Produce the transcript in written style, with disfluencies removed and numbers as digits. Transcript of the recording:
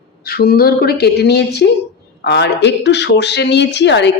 সুন্দর করে কেটে নিয়েছি। আর একটু সর্ষে নিয়েছি আর।